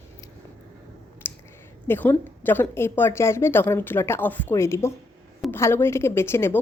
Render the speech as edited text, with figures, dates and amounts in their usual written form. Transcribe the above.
দেখুন, যখন এই পর্যায়ে আসবে তখন আমি চুলাটা অফ করে দিব। ভালো করে এটাকে বেছে নেব।